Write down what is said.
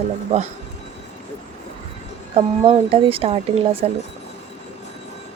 అబ్బా కమ్మగా ఉంటుంది స్టార్టింగ్లో అసలు.